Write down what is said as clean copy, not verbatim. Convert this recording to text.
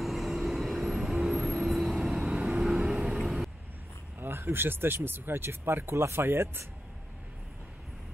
A już jesteśmy, słuchajcie, w parku Lafayette.